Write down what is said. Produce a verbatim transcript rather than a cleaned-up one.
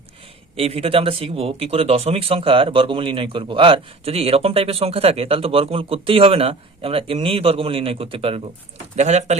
এই ভিডিওতে আমরা শিখব কি করে দশমিক সংখ্যার বর্গমূল নির্ণয় করব। আর যদি এরকম টাইপের সংখ্যা থাকে, তাহলে তো বর্গমূল করতেই হবে না, আমরা এমনিই বর্গমূল নির্ণয় করতে পারবো। দেখা যাক তাহলে।